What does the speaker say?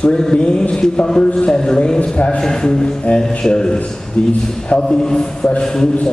String beans, cucumbers, tangerines, passion fruit, and cherries. These healthy, fresh fruits.